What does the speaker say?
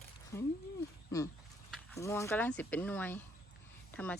นี่ ม่วงกำลังสิเป็นหน่วย ธรรม